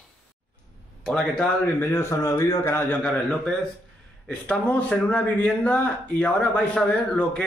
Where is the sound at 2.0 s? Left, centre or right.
Left.